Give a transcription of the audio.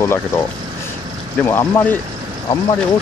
だけど、でもあんまり大